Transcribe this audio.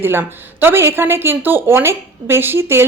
দিলাম। তবে এখানে কিন্তু অনেক বেশি তেল।